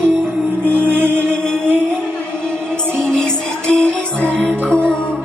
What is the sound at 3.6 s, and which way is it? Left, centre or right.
Music, left.